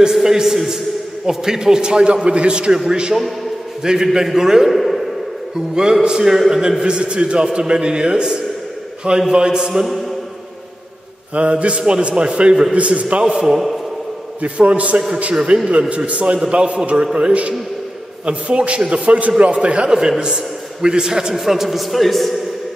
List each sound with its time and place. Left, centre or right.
0.1 s a man's voice: centre; by 2.7 s right
2.7 s a man's voice: centre
4.7 s a sound: centre
6.0 s a man's voice: centre
11.3 s a man's voice: right
13.2 s a man's voice: centre
14.4 s a man's voice: right
19.9 s a man's voice: centre